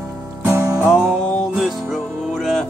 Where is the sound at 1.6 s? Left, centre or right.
Centre.